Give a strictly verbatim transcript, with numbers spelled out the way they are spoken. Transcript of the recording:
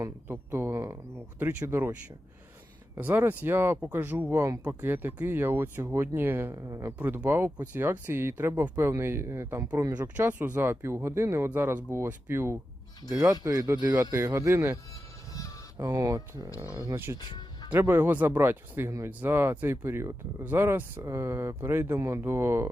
Тобто, ну, втричі дорожче. Зараз я покажу вам пакет, який я от сьогодні е, придбав по цій акції, і треба в певний е, там проміжок часу за півгодини. От зараз було з пів дев'ятої до дев'ятої години. От, е, значить, треба його забрати, встигнути за цей період. Зараз е, перейдемо до.